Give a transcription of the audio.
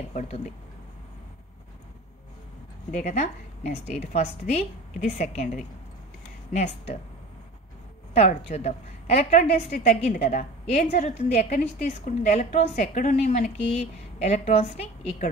ఏర్పడుతుంది. ఇదే కదా. నెక్స్ట్ ఇది ఫస్ట్ది, ఇది సెకండ్ది. నెక్స్ట్ థర్డ్ చూద్దాం. ఎలక్ట్రాన్ డెన్సిటీ తగ్గింది కదా, ఏం జరుగుతుంది? ఎక్కడి నుంచి తీసుకుంటుంది? ఎలక్ట్రాన్స్ ఎక్కడున్నాయి మనకి? ఎలక్ట్రాన్స్ని ఇక్కడ.